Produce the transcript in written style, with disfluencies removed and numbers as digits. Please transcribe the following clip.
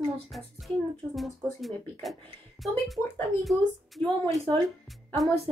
Moscas, es que hay muchos moscos y me pican. No me importa, amigos, yo amo el sol, amo